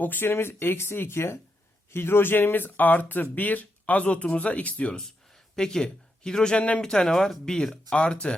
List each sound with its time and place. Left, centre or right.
0.0 s speech: left
4.9 s a man's voice: centre
6.6 s speech: left
6.8 s speech: centre